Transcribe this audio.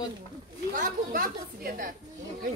Баку, Баку, Света.